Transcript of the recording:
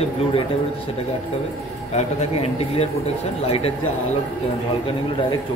Blue রেটা বেরোচ্ছে সেটাকে আটকাবে। আর একটা থাকে anti glare protection, লাইটের যে আলো ঝলকানিগুলো ডাইরেক্ট।